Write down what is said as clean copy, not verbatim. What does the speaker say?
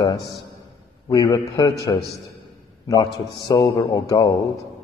Us, we were purchased not with silver or gold,